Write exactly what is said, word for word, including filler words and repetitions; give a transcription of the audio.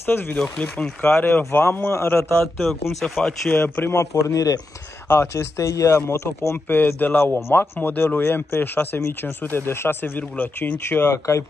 Astăzi videoclip în care v-am arătat cum se face prima pornire a acestei motopompe de la OMAC, modelul M P șase mii cinci sute de șase virgulă cinci cai.